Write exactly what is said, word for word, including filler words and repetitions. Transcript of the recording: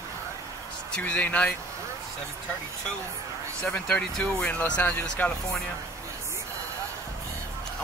It's Tuesday night. seven thirty-two. seven thirty-two. We're in Los Angeles, California.